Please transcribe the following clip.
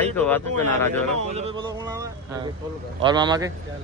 बात है, नाराज हो रहा। हाँ। और मामा के?